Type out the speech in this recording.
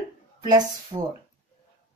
Plus 4.